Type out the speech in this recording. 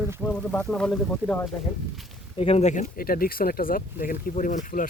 সময় মতো বাত না পারলে যে ক্ষতিটা হয় দেখেন, এখানে দেখেন এটা ডিকসন একটা জাত, দেখেন কি পরিমাণ ফুল আসছে।